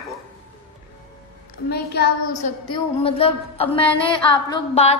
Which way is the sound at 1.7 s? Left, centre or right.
Left.